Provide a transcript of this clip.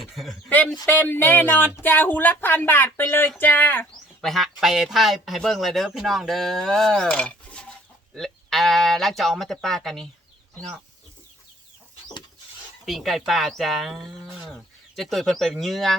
เต็มเต็มๆแน่นอนจ้าหูละ1,000 บาทไปเลยจ้า ไปหาไปถ่ายให้เบิ่งเลยเด้อพี่น้องเด้อหลังจากออกมาแต่ป่ากันนี่พี่น้อง ปิ้งไก่ป่าจ้า เจ๊ตุ๋ยเพิ่นไปเยื้อง